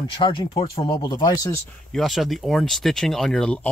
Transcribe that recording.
Charging ports for mobile devices. You also have the orange stitching on your